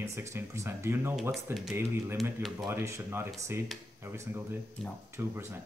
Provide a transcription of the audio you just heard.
16%. Do you know what's the daily limit your body should not exceed every single day? No. 2%.